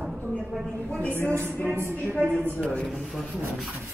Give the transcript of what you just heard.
Потом у меня 2 дня не будет. Если вы собираетесь приходить. Да, я не пошел.